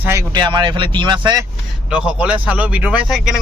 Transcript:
চাই গোটেই আমাৰ এইফালে টীম আছে। তো সকলোৱে চালোঁ। বিদুৰ ভাই চাই কেনেকুৱা?